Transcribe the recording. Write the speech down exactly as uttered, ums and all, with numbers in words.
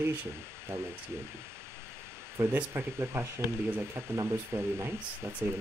That links U and V. For this particular question, because I kept the numbers fairly nice, let's say the